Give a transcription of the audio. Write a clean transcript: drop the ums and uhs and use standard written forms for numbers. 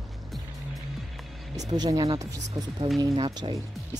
I spojrzenia na to wszystko zupełnie inaczej. I